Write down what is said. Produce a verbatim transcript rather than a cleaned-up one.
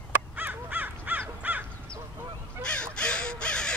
(no speech)